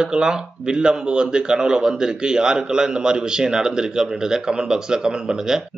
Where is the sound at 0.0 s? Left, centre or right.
Centre.